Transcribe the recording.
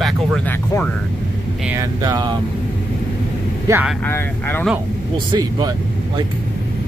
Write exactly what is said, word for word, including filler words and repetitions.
Back over in that corner. And um, yeah, I, I, I don't know. We'll see. But like,